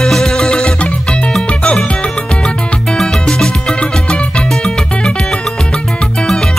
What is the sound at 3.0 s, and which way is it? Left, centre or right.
Music, centre.